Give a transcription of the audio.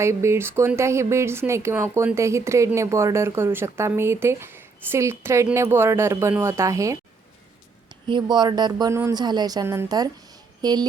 Beads, कोणत्याही बीड्सने किंवा कोणत्याही थ्रेडने बॉर्डर करू शकता. मी इथे सिल्क थ्रेडने बॉर्डर बनवत आहे. ही बॉर्डर बनवून झाल्याच्या नंतर हे.